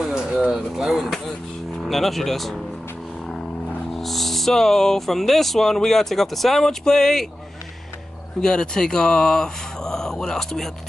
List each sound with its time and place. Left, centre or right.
0.1 s a sound: centre
0.5 s speech: centre
0.9 s a sound: centre
1.9 s speech: centre
3.9 s speech: centre
8.4 s speech: centre